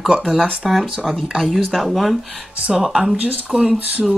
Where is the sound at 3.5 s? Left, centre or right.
Centre.